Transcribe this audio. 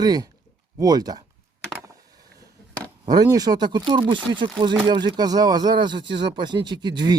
Вольта. Раніше отаку торбу свічок возив, я вже казав, а зараз оці запасні тільки дві.